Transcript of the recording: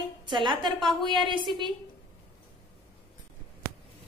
चला तर पाहूया रेसिपी.